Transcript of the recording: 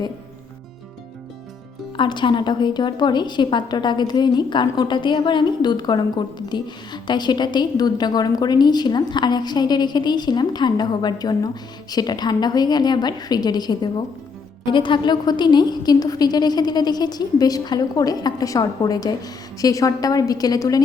আর ছানাটা হয়ে যাওয়ার পরে সেই পাত্রটা আগে ধুয়ে নিই, কারণ ওটাতেই আবার আমি দুধ গরম করতে দিই। তাই সেটাতেই দুধটা গরম করে নিয়েছিলাম আর এক সাইডে রেখে দিয়েছিলাম ঠান্ডা হবার জন্য। সেটা ঠান্ডা হয়ে গেলে আবার ফ্রিজে রেখে দেবো। বাইরে থাকলেও ক্ষতি নেই, কিন্তু ফ্রিজে রেখে দিলে দেখেছি বেশ ভালো করে একটা সর পড়ে যায়। সেই সরটা আবার বিকেলে তুলে।